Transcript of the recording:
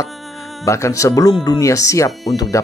Bahkan sebelum dunia siap untuk dapat.